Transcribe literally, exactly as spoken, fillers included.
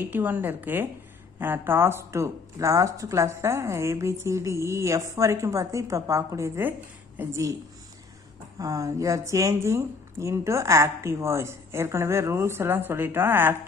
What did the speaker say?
Eighty ஒன்ல இருக்குது. Task two last கிளாஸில் ஏபிசிடிஇஎஃப் வரைக்கும் பார்த்து இப்போ பார்க்கக்கூடியது G. You are changing into active voice. ஏற்கனவே ரூல்ஸ் எல்லாம் சொல்லிட்டோம். ஆக்டிவ்.